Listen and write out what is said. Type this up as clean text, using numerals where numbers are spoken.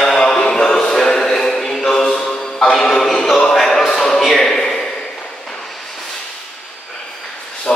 Mga windows, meron din windows, a window dito and also here. So,